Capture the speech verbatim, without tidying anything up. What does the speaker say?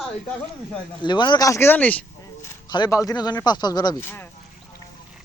এটা কোনো বিষয় না। লিবনের কাজ কি জানিস? খালি বালতিনে জনের পাঁচ পাঁচ বেড়াবি। হ্যাঁ।